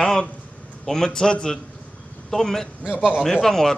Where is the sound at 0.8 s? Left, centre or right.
Centre.